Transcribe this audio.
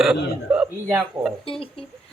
ઈ જ આખો.